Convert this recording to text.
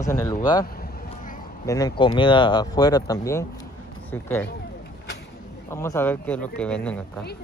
En el lugar venden comida afuera también, así que vamos a ver qué es lo que venden acá.